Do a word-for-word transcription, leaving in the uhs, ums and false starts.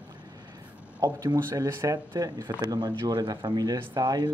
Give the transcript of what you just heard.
Optimus L sette, il fratello maggiore della famiglia Style.